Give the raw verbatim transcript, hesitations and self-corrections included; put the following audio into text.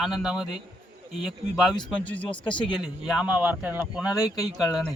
आनंदामध्ये एकवीस बावीस पंचवीस दिवस कसे गेले हे आम्हा वारकऱ्यांना कोणालाही काही कळलं नाही.